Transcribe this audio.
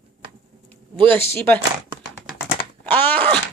뭐야, 씨발. 아!